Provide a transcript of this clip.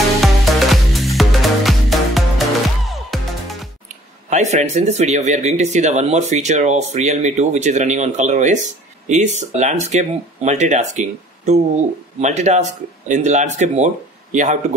Hi friends, in this video we are going to see the one more feature of Realme 2 which is running on ColorOS is landscape multitasking. To multitask in the landscape mode, you have to go